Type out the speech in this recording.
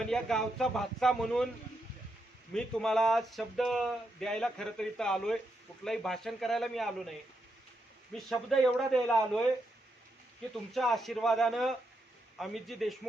पण या गावचा भाचा म्हणून मी तुम्हाला शब्द द्यायला खरं तर इथं आलोय. कुठलंही भाषण करायला मी आलो नाही. मी शब्द एवढा द्यायला आलोय की तुमच्या आशीर्वादानं अमितजी देशमुख.